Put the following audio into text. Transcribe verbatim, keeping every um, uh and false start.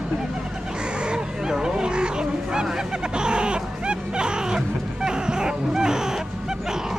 Hello. Hi.